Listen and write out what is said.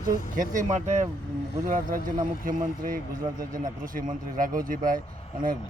ખેતી માટે ગુજરાત રાજ્યના મુખ્યમંત્રી, ગુજરાત રાજ્યના કૃષિ મંત્રી રાઘવજીભાઈ અને